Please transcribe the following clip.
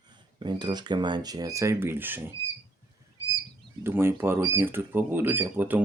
Він трошки менший, а цей більший. Думаю, пару днів тут побудуть, а потім.